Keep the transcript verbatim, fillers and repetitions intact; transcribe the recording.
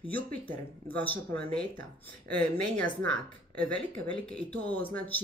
Jupiter, vaša planeta, e, menja znak. E, velike, velike, i to znači